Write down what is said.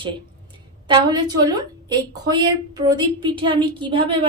তাহলে চলুন এই খইয়ের প্রদীপ পিঠে আমি কিভাবে